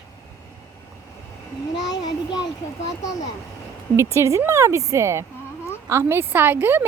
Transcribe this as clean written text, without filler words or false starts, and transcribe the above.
Miray hadi gel çöpe atalım. Bitirdin mi abisi? Aha. Ahmet Saygı.